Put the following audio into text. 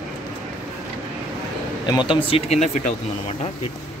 ఇది మొత్తం సీట్ కింద ఫిట్ అవుతుంది అనమాట.